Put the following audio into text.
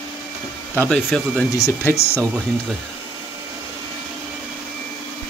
Dabei fährt er dann diese Pads sauber hintere.